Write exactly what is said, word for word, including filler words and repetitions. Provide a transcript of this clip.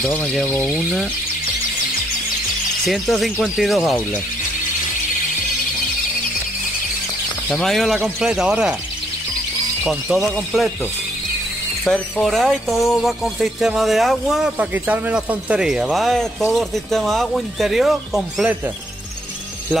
Dos, me llevo una. ciento cincuenta y dos aulas. Se me ha ido la completa ahora. Con todo completo. Perforado y todo va con sistema de agua para quitarme las tonterías. Va todo el sistema de agua interior completa. La